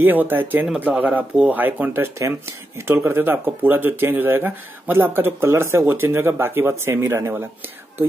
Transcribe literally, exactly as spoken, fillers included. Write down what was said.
ये होता है चेंज, मतलब अगर आप वो high contrast theme install करते हो तो आपका पूरा जो चेंज हो जाएगा, मतलब आपका जो कलर्स है वो चेंज होगा, बाकी बात सेम ही रहने वाला है। तो।